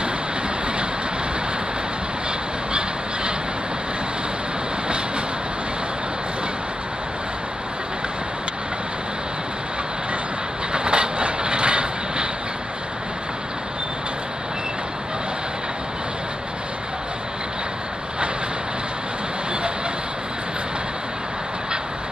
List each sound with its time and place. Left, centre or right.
10.7 s vehicle: right